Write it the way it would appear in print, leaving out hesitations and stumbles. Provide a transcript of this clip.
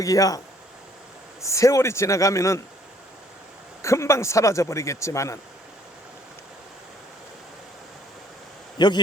여기야 세월이 지나가면은 금방 사라져 버리겠지만은 여기.